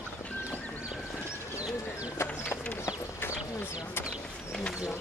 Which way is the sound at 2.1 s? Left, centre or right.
Left.